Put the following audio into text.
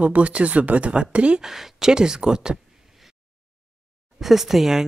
В области зуба 2-3 через год. Состояние.